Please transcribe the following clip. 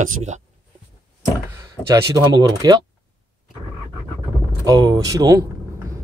않습니다. 자, 시동 한번 걸어볼게요. 어우, 시동.